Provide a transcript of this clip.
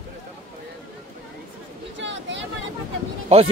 Oh, sí.